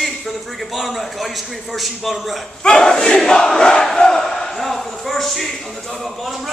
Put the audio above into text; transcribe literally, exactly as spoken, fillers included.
Sheet for the freaking bottom rack. All you scream first sheet, bottom rack. First sheet, bottom rack! Now for the first sheet on the doggone bottom rack.